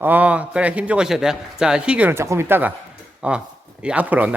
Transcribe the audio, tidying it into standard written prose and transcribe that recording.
그래, 힘주고 쉬어야 돼. 자, 희규는 조금 있다가, 이 앞으로.